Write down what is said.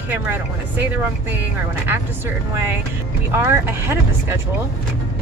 Camera, I don't want to say the wrong thing or I want to act a certain way. We are ahead of the schedule.